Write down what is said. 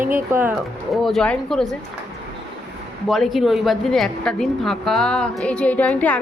ও join করেছে, বলে কি রবিবার দিন একটা দিন ফাঁকা। এই যে এই ড্রয়িংটা।